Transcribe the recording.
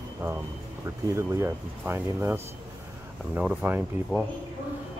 Repeatedly, I'm finding this. I'm notifying people.